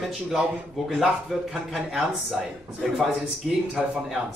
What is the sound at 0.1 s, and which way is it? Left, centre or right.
Speech, centre.